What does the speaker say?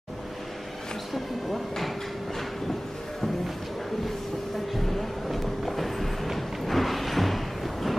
There's still people up there. Yeah, section.